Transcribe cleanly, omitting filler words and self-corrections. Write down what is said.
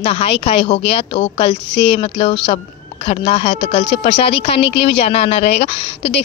नहाई खाई हो गया, तो कल से मतलब सब खरना है, तो कल से प्रसादी खाने के लिए भी जाना आना रहेगा। तो देख।